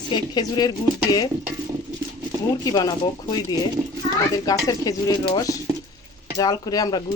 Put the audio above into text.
আজকে খেজুরের গুড় দিয়ে মুরকি বানাবো, খই দিয়ে। আমাদের গাছের খেজুরের রস জাল করে আমরা গুড়।